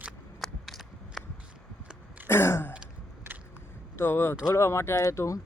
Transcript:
તો ધોળવા માટે આવ્યો તો હું.